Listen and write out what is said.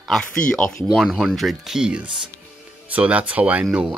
a fee of 100 keys. So that's how I know.